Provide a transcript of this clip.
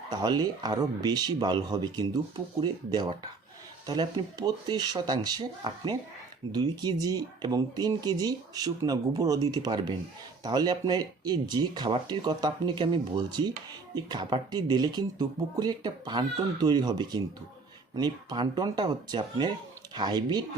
তাহলে আরও বেশি ভালো হবে কিন্তু পুকুরে দেওয়াটা। তাহলে আপনি প্রতি শতাংশে আপনি 2 কেজি এবং 3 কেজি শুকনা গোবরও দিতে পারবেন। তাহলে আপনার এই যে খাবারটির কথা আপনাকে আমি বলছি, এই খাবারটি দিলে কিন্তু পুকুরে একটা প্লাঙ্কটন তৈরি হবে কিন্তু, মানে প্লাঙ্কটনটা হচ্ছে আপনার হাইব্রিড।